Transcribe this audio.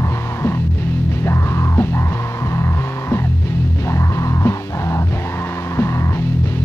(no speech)